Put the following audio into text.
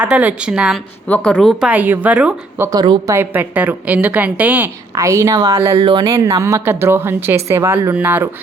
బాధలు వచ్చినా ఒక రూపాయి ఇవ్వరు, ఒక రూపాయి పెట్టరు. ఎందుకంటే అయిన వాళ్ళల్లోనే నమ్మక ద్రోహం చేసే వాళ్ళు ఉన్నారు.